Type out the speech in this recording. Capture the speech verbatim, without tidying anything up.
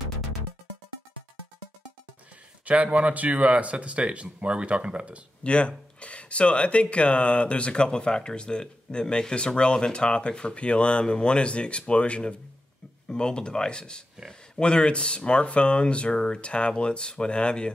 Chad, why don't you uh, set the stage? Why are we talking about this? Yeah. So I think uh, there's a couple of factors that, that make this a relevant topic for P L M, and one is the explosion of mobile devices. Yeah. Whether it's smartphones or tablets, what have you.